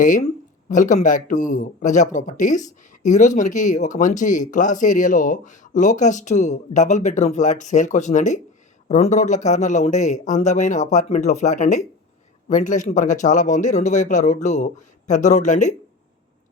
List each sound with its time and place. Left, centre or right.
0.0 s a man's voice: left